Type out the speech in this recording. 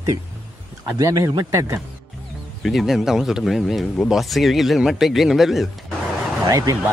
අද යන්න හෙල්මට් එකක් ගන්න. ඉතින් දැන් තවුසට මේ බස් එකේ ගිහලා හෙල්මට් එක ගේන්න බැරිද? ඔය ඉතින්.